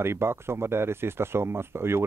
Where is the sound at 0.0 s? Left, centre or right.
Right.